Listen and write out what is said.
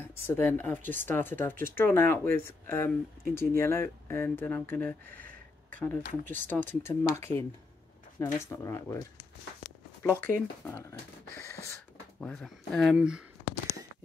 So then I've just drawn out with Indian yellow, and then I'm going to kind of, I'm just starting to muck in. No, that's not the right word. Block in? I don't know. Whatever.